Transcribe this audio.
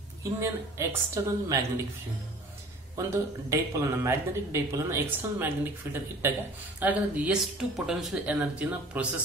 In an external magnetic field. ಒಂದು ಡೈಪೋಲನ್ನು, magnetic ಡೈಪೋಲನ್ನು external magnetic field ಅಲ್ಲಿ ಇಟ್ಟಾಗ ಹಾಗಾದ್ರೆ ಎಷ್ಟು ಪೊಟೆನ್ಷಿಯಲ್ ಎನರ್ಜಿನ ಪ್ರೊಸೆಸ್.